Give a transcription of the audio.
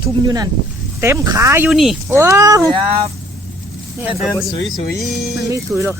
ทุ่มอยู่นั่น เต็มขาอยู่นี่ โอ้ ครับแค่เดินสวย มันไม่สวยหรอก